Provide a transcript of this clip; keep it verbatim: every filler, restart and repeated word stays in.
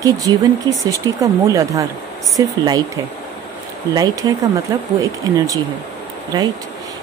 कि जीवन की सृष्टि का मूल आधार सिर्फ लाइट है। लाइट है का मतलब वो एक एनर्जी है, राइट।